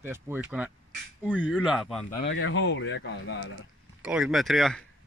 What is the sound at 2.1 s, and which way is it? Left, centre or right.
Speech, left.